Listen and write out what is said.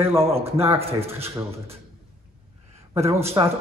Veelal ook naakt heeft geschilderd. Maar er ontstaat